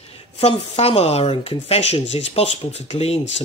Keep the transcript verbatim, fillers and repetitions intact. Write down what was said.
From Famars and Confessions, it's possible to glean some